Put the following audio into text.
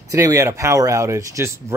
Today we had a power outage just